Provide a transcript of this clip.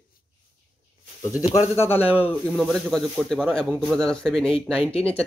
তো যদি করাতে চাও তাহলে এই নম্বরে যোগাযোগ করতে পারো। এবং তোমরা যারা 7, 8, 9, 10 এই